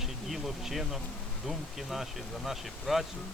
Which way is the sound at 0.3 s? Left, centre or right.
Centre.